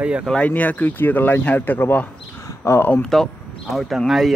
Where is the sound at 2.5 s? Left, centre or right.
Left.